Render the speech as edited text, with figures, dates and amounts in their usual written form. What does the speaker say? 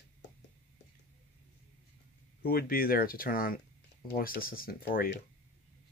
Who would be there to turn on voice assistant for you?